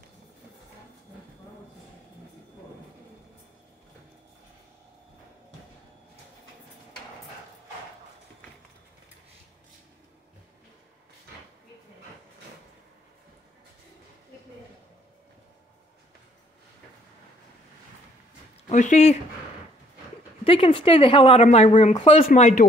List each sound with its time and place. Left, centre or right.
18.7 s speech: left
20.4 s a woman's voice: left